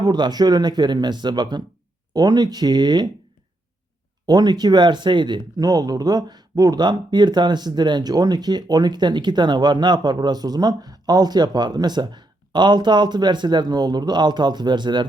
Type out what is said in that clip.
Burada şöyle örnek vereyim ben size, bakın. 12 12 verseydi ne olurdu? Buradan bir tanesi direnci 12, 12'den 2 tane var. Ne yapar burası o zaman? 6 yapardı. Mesela 6 6 verseler ne olurdu? 6 6 verseler.